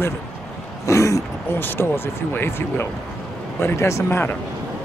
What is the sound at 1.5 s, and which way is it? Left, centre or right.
Speech, left.